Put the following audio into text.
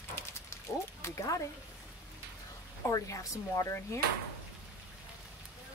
Oh, we got it. Already have some water in here.